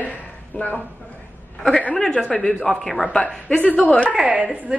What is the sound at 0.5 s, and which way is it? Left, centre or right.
Speech, left.